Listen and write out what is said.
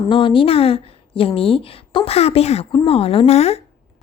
นอนนี่นา อย่างนี้ต้องพาไปหาคุณหมอแล้วนะ